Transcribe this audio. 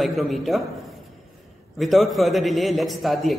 Micrometer. Without further delay, let's start the